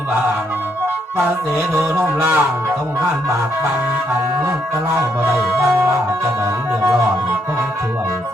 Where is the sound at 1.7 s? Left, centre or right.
Right.